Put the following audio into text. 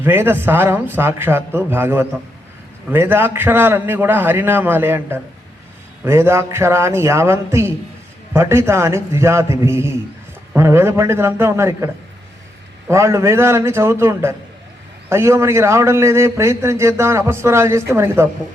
వేద సారం సాక్షాత్తు భాగవతం. వేదాక్షరాలన్నీ కూడా హరినామాలే అంటారు. వేదాక్షరాని యావంతి పఠితాని ద్విజాతిభి. మన వేద పండితులంతా ఉన్నారు ఇక్కడ. వాళ్ళు వేదాలన్నీ చదువుతూ ఉంటారు. అయ్యో మనకి రావడం లేదే, ప్రయత్నం చేద్దామని అపస్వరాలు చేస్తే మనకి తప్పు.